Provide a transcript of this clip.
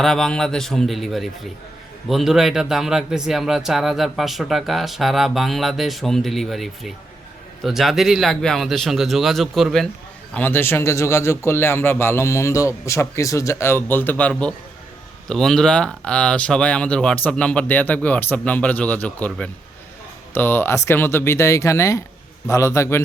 সারা Bangladesh home delivery free. বন্ধুরা, এটার দাম রাখতেছি আমরা 4500 টাকা, সারা বাংলাদেশ home delivery free. তো যাদেরই লাগবে আমাদের সঙ্গে যোগাযোগ করবেন। আমাদের সঙ্গে যোগাযোগ করলে আমরা ভালো মন্দ সব কিছু বলতে পারবো। তো বন্ধুরা, সবাই আমাদের হোয়াটসঅ্যাপ নাম্বার দেওয়া থাকবে, হোয়াটসঅ্যাপ নাম্বারে যোগাযোগ করবেন। তো আজকের মতো বিদায় এখানে, ভালো থাকবেন।